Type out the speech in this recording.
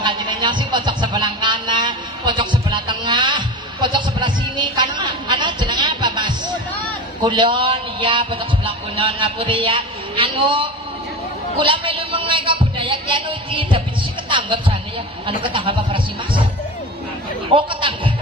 Kanjeng sih pojok sebelah kanan, pojok sebelah tengah, pojok sebelah sini. Karena anak jeneng apa, Mas? Kulon, iya, pojok sebelah kulon ngapura ya. Anu kula melu mengai budaya ki anu iki dapat sih ketanggap jane ya. Anu ketanggap apa sih, Mas? Oh, ketanggap.